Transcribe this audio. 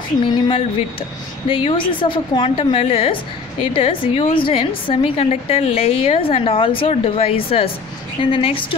Minimal width. The uses of a quantum well is it is used in semiconductor layers and also devices. In the next